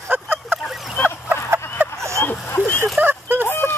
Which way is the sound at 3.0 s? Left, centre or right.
Right.